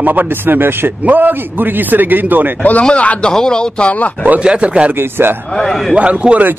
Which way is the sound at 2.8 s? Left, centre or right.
Left.